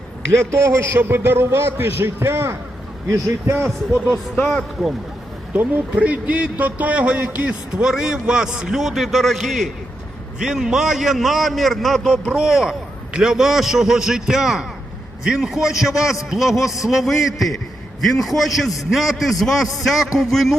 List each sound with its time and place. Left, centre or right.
0.3 s a man's voice: right
5.5 s speech: right
7.9 s a man's voice: centre
12.1 s a man's voice: centre